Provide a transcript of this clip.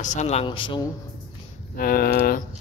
Langsung.